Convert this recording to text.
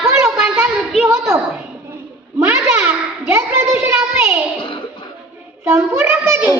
लाखो लोकांचा मृत्यू होतो. माझ्या जलप्रदूषणामुळे संपूर्ण सजीव.